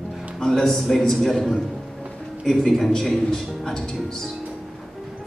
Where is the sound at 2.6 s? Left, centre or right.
Centre.